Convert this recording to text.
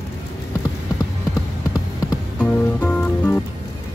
(no speech)